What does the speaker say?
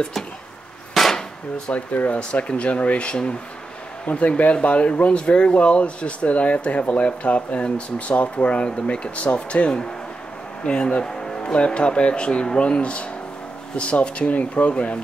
It was like their second generation. One thing bad about it, it runs very well. It's just that I have to have a laptop and some software on it to make it self-tune. And the laptop actually runs the self-tuning program.